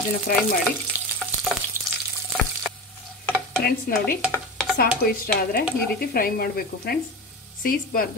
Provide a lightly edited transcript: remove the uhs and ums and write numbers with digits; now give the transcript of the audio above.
ಇದನ್ನು ಫ್ರೈ ಮಾಡಿ ಫ್ರೆಂಡ್ಸ್. ನೋಡಿ ಸಾಕು, ಇಷ್ಟ ಆದರೆ ಈ ರೀತಿ ಫ್ರೈ ಮಾಡಬೇಕು ಫ್ರೆಂಡ್ಸ್, ಸೀಸ್ಬಾರ್ದು.